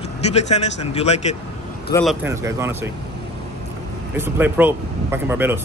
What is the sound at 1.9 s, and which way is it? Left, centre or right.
Speech, centre.